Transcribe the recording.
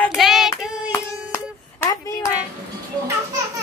Birthday to you. Happy.